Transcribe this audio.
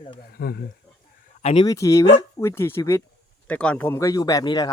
อันนี้วิถีชีวิต แต่ก่อนผมก็อยู่แบบนี้แหละครับ